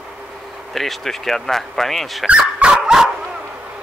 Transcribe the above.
Три штучки, одна поменьше.